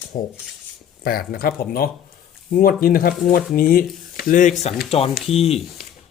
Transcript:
6 8 นะครับผมเนาะ งวดนี้นะครับ งวดนี้เลขสัญจรที่